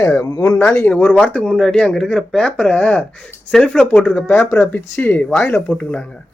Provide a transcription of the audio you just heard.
3 நாளைக்கு ஒரு வாரத்துக்கு முன்னாடி அங்கே இருக்கிற பேப்பரை, செல்ஃபில் போட்டிருக்க பேப்பரை பிச்சு வாயில் போட்டுக்கினாங்க.